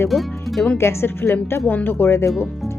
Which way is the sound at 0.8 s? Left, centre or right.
Left.